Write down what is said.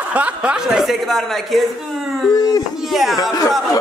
Should I say goodbye to my kids? Yeah, probably.